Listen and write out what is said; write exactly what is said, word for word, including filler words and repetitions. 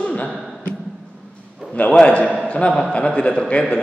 Sunnah, nggak wajib. Kenapa? Karena tidak terkait dengan